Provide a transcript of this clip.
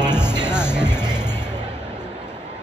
Oh, goodness.